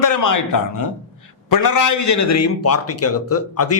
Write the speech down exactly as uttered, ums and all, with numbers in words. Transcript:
സമാന്തരമായിട്ടാണ് പിണറായി വിജയനെതിരെയും പാർട്ടിക്കകത്ത് അതി.